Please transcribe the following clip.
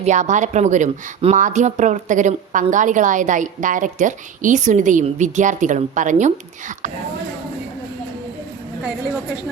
വ്യാപാര പ്രമുഖരും മാധ്യമപ്രവർത്തകരും പങ്കാളികളായതായി director E സുനിതയും വിദ്യാർത്ഥികളും പറഞ്ഞു. കൈരളി വൊക്കേഷണൽ.